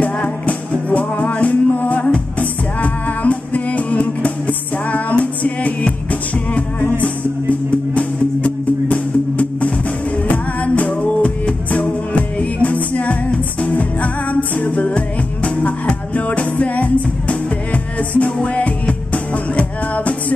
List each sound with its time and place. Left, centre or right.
0.0 s music: left
7.9 s music: left